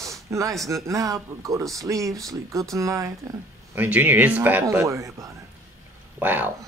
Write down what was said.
Nice nap, go to sleep, sleep good tonight. I mean, Junior is fat, but don't worry about it. Wow.